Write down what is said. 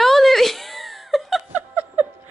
No,